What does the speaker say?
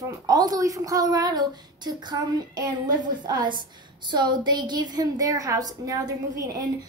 From all the way from Colorado to come and live with us. So they gave him their house. Now they're moving in.